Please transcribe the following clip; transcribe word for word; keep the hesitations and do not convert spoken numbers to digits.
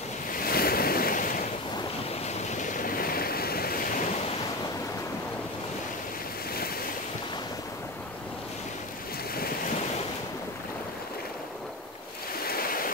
(no speech)